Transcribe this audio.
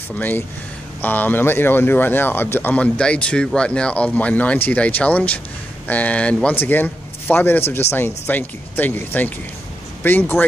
For me. And I'm letting you know what I'm doing right now. I'm on day 2 right now of my 90-day challenge. And once again, 5 minutes of just saying thank you, thank you, thank you. Being grateful.